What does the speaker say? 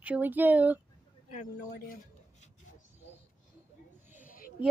Should we do? I have no idea.